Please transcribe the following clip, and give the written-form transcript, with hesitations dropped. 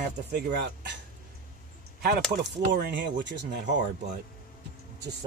I have to figure out how to put a floor in here, which isn't that hard, but just